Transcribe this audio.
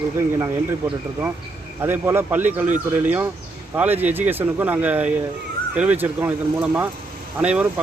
இங்கே நாங்கள் என்ட்ரி போட்டுட்ருக்கோம். அதே போல் பள்ளி கல்வித்துறையிலையும் காலேஜ் எஜுகேஷனுக்கும் நாங்கள் தெரிவிச்சிருக்கோம். இதன் மூலமாக அனைவரும்.